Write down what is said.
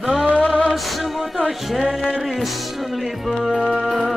Δώσ' μου το χέρι σου λοιπόν.